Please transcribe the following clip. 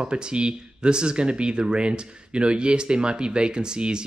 Property, this is going to be the rent. You know, yes, there might be vacancies.